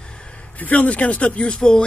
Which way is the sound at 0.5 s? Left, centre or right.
Left.